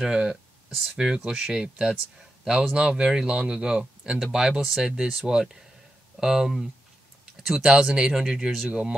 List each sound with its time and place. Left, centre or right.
0.0 s speech: centre